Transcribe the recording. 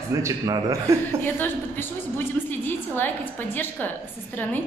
Значит, надо. Я тоже подпишусь, будем следить, лайкать, поддержка со стороны.